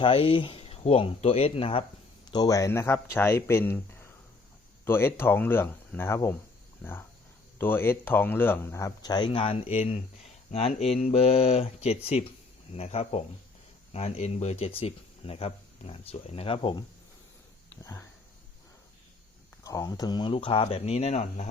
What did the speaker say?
ช้ห่วงตัว S นะครับ ตัวแหวนนะครับใช้เป็น ตัว S ทองเหลืองนะครับผมนะ ตัว S ทองเหลืองนะครับ ใช้งาน N งาน N เบอร์ 70 นะครับผม งาน N เบอร์ 70 นะครับ งานสวยนะครับผม ของถึงมือลูกค้าแบบนี้แน่นอนนะ